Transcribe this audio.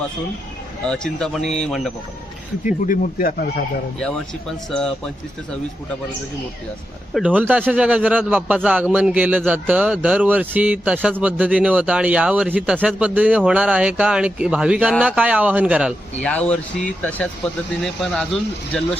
पासून चिंतामणी मंडपापर्यंत. किती फुटी मूर्ती असणार आहे साधारण? यावर्षी पण 25 ते 26 फुटापर्यंतची मूर्ती असणार आहे. ढोल ताशाच्या गजरात बाप्पाचं आगमन केलं जातं. दरवर्षी तशाच पद्धतीने होतं आणि यावर्षी तशाच पद्धतीने होणार आहे का आणि भाविकांना काय आवाहन कराल? यावर्षी तशाच पद्धतीने, पण अजून जल्लोष.